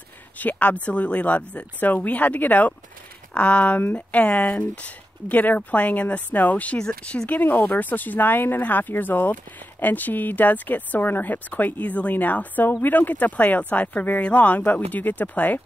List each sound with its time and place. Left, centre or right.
0.4 s speech: left